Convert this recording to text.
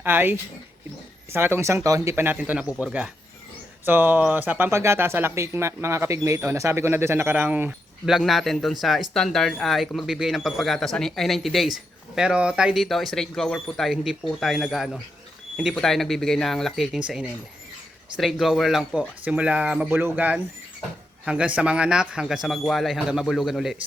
Ay sa katong isang to, hindi pa natin to napupurga. So sa pampagata, sa lactate mga kapigmate, oh, nasabi ko na doon sa nakarang vlog natin doon sa standard ay kung magbibigay ng pampagatas ay 90 days. Pero tayo dito, straight grower po tayo, hindi po tayo nagbibigay ng lactating sa inahin. Straight grower lang po, simula mabulugan hanggang sa manganak, hanggang sa magwalay, hanggang mabulugan uli.